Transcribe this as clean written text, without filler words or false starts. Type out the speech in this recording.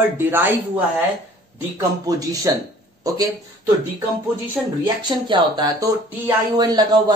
Derive हुआ है decomposition. Okay, तो डिकम्पोजिशन रिएक्शन क्या होता है? तो TION लगा हुआ।